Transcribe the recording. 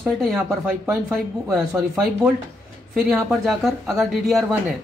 है, यहाँ पर 5 वोल्ट। फिर यहाँ पर जाकर अगर DDR1 है।